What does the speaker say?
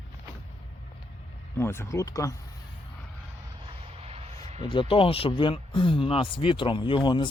Ось грудка. І для того, щоб він у нас вітром його не